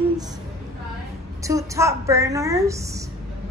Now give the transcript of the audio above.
Two top burners.